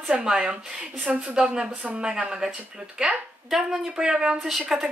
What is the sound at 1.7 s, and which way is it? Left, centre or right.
Speech, right.